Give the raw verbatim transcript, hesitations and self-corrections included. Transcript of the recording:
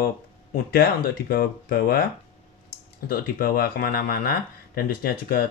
Mudah untuk dibawa-bawa, untuk dibawa kemana-mana, dan dusnya juga.